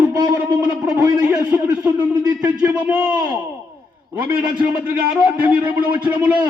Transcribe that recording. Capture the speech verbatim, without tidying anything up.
కృపావరము మన ప్రభు అయిన యేసుక్రీస్తు నందు నిత్య జీవము. రోమీయులకు రాసిన పత్రిక ఆరో అధ్యాయం ఇరవై మూడవ వచనములో.